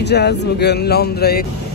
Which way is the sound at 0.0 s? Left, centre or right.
Left.